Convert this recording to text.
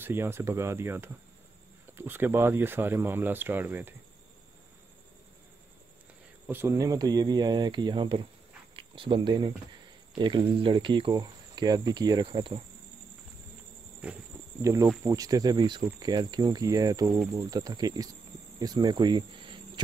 उसे यहाँ से भगा दिया था। तो उसके बाद ये सारे मामला स्टार्ट हुए थे। और सुनने में तो ये भी आया है कि यहाँ पर उस बंदे ने एक लड़की को कैद भी किए रखा था। जब लोग पूछते थे भी इसको कैद क्यों किया है, तो वो बोलता था कि इसमें कोई।